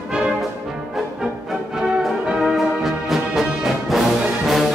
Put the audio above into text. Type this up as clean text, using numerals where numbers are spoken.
(no speech)